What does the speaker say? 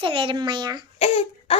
Severim Maya. Evet.